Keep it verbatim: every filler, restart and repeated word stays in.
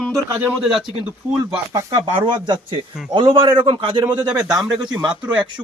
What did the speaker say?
সুন্দর কাজের মধ্যে যাচ্ছে কিন্তু, ফুল পাক্কা বারো হাত যাচ্ছে, অল ওভার এরকম কাজের মধ্যে যাবে। দাম রেখেছি মাত্র একশো।